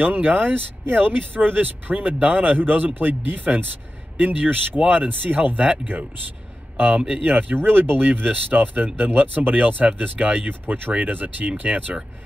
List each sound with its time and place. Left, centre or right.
0.0 s speech: right
7.2 s speech: right
7.5 s speech: right